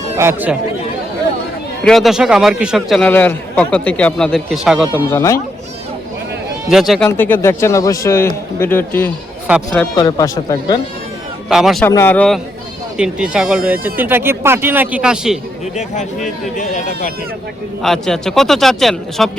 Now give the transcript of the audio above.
আচ্ছা প্রিয় দর্শক, আমার কৃষক চ্যানেলের পক্ষ থেকে আপনাদেরকে স্বাগতম জানাই। যে যেখান থেকে দেখছেন অবশ্যই ভিডিওটি সাবস্ক্রাইব করে পাশে থাকবেন। তো আমার সামনে আরো তিনটি ছাগল রয়েছে। তিনটা কি পাটি নাকি খাসি? দুইটা খাসি, দুইটা একটা পাটি। আচ্ছা আচ্ছা, কত চাচ্ছেন সব?